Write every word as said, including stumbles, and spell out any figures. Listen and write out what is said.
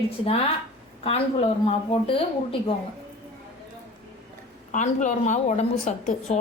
ஆயிடுச்சுன்னா கார்ன்ஃப்ளவர் மாவு போட்டு உருட்டிக்கோங்க. கார்ன்ஃப்ளவர் மாவு உடம்பு சத்து. சோ.